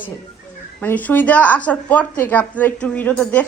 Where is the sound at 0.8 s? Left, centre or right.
Centre.